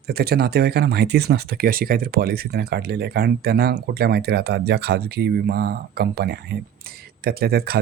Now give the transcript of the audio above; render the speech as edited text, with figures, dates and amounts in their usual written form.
तर त्याच्या नातेवाईकांना माहितीच नसतं की अशी काहीतरी पॉलिसी त्यांना काढलेली आहे, कारण त्यांना कुठल्या माहिती राहतात. ज्या खाजगी विमा कंपन्या आहेत त्यातल्या त्यात.